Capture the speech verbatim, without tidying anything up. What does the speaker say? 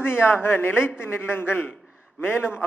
உறுதியாக நிலைத்து நில்லுங்கள். மேலும்.